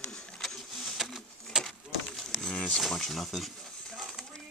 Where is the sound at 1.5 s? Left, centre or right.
Centre.